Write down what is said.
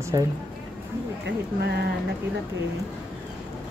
Sir. Kahit malaki-laki.